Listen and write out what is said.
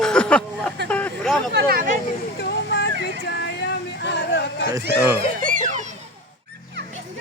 Oh.